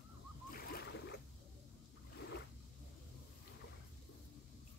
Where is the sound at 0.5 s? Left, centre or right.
Left.